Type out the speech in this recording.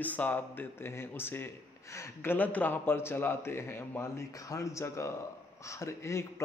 साथ देते हैं, उसे गलत राह पर चलाते हैं। मालिक हर जगह हर एक।